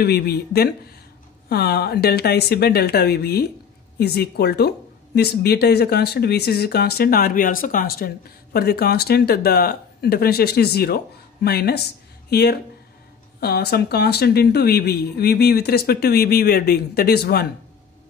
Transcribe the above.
VBE. Then delta IC by delta VBE is equal to this beta is a constant, VC is a constant, RB also constant. For the constant the differentiation is 0, minus here some constant into VBE. VBE with respect to VBE we are doing, that is 1.